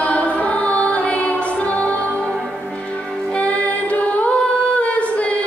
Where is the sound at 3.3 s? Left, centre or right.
Left.